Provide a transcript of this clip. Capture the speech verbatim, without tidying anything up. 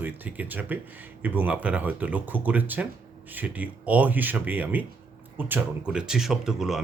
হয়ে থেকে যাবে এবং আপনারা হয়তো লক্ষ্য করেছেন সেটি অ হিসাবেই আমি উচ্চারণ করেছি শব্দগুলো।